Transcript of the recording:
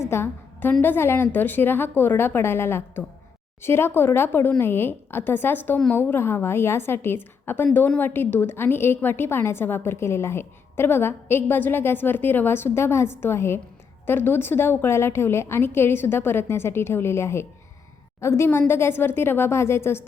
थंड झाल्यानंतर शिरा हा कोरडा पडायला लागतो. शिरा कोरडा पडू नये, तसाच तो मऊ राहावा यासाठीच आपण 2 वाटी दूध आणि 1 वाटी पाण्याचा वापर केलेला आहे. तर बघा, एक बाजूला गॅसवरती रवासुद्धा भाजतो आहे, तर दूधसुद्धा उकळायला ठेवले आणि केळीसुद्धा परतण्यासाठी ठेवलेली आहे. अगदी मंद गॅसवरती रवा भाजायचा असतो.